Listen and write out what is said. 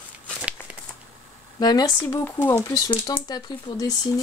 Bah merci beaucoup, en plus le temps que t'as pris pour dessiner.